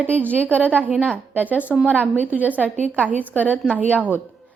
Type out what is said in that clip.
जे करत आहे ना, त्याच्यासमोर आम्ही तुझ्यासाठी काहीच करत नाही आहोत.